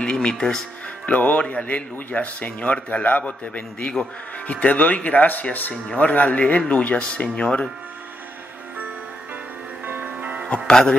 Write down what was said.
Límites. Gloria, aleluya, Señor, te alabo, te bendigo y te doy gracias, Señor, aleluya, Señor. Oh Padre.